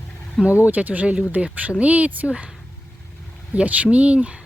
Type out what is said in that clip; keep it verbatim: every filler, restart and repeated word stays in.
Молотять вже люди пшеницю, ячмінь.